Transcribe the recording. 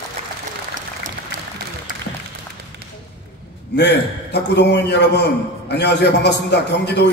네, 탁구 동호인 여러분 안녕하세요. 반갑습니다. 경기도.